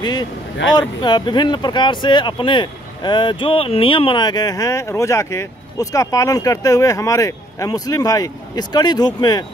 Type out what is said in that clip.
भी और विभिन्न प्रकार से अपने जो नियम बनाए गए हैं रोज़ा के, उसका पालन करते हुए हमारे मुस्लिम भाई इस कड़ी धूप में।